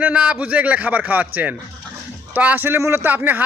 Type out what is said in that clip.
না বুঝে এগুলা খাবার খাওয়াচ্ছেন। তো আসলে মূলত আপনি।